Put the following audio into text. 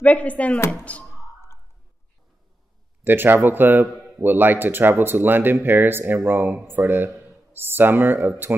Breakfast and lunch. The Travel Club would like to travel to London, Paris, and Rome for the summer of